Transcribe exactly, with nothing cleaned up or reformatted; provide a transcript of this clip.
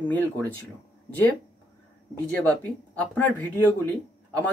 Mail করেছিল যে DJ বাপি, আপনার ভিডিওগুলি।